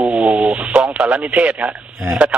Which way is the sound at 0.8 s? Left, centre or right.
Centre.